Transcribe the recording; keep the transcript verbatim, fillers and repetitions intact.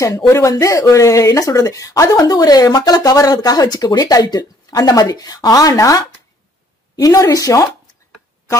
ஒரு வந்து ஒரு என்ன சொல்றது, அது வந்து ஒரு மக்களை கவர்றதுக்காக வச்சுக்கக்கூடிய டைட்டில் அந்த மாதிரி. ஆனா இன்னொரு விஷயம்.